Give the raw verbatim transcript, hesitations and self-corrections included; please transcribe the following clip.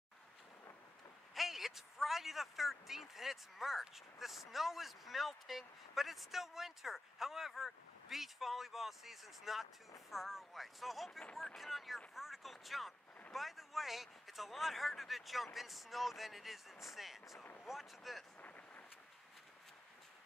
Hey, it's Friday the thirteenth and it's March. The snow is melting, but it's still winter. However, beach volleyball season's not too far away. So I hope you're working on your vertical jump. By the way, it's a lot harder to jump in snow than it is in sand. So watch this.